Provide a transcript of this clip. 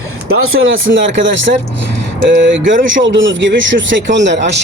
Daha sonrasında arkadaşlar görmüş olduğunuz gibi şu sekonder.